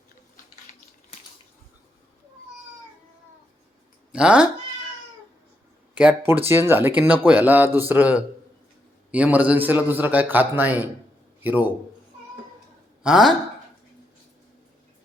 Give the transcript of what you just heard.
हा, cat food change झालं की नको ह्याला दुसरं. इमर्जन्सीला दुसरं काय खात नाही हिरो. हा.